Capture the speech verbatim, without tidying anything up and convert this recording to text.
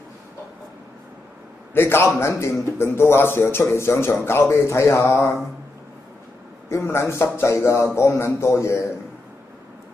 你搞唔撚掂，輪到阿 Sir 出嚟上場搞俾你睇下，點撚濕滯㗎，講咁撚多嘢。